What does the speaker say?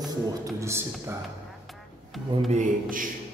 Conforto de se estar no ambiente.